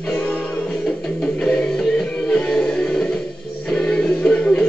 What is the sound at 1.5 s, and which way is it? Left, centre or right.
Music, centre.